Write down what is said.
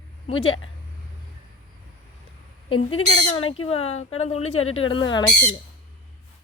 ഭുജ എന്തിനു കിടന്ന് അണയ്ക്കുവാ? കിടന്ന് തുള്ളി ചാടിയിട്ട് കിടന്ന് അണയ്ക്കുന്നു.